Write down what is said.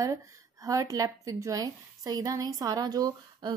Hurt लेप्टविक जो है सईदा ने सारा जो।